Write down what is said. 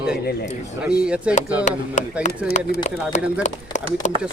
आणि याचं एक ताईंचं या निमित्तानं अभिनंदन. आम्ही तुमच्या.